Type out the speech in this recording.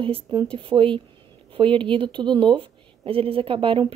O restante foi erguido tudo novo, mas eles acabaram